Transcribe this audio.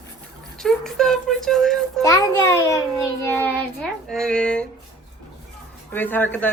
Çok güzel fırçalıyorsun. Ben de yapacağım. Evet. Evet arkadaşlar.